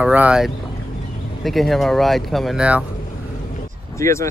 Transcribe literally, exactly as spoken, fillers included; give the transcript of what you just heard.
Ride. I think I hear my ride coming now. If you guys want